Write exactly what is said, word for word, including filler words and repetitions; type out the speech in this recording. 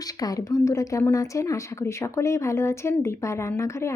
নমস্কার বন্ধুরা, কেমন আছেন? আশা করি সকলেই ভালো আছেন। দীপার রান্নাঘরে।